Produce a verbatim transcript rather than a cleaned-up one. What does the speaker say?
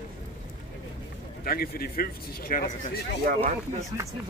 Danke für die fünfzig kleine. Ja, warte.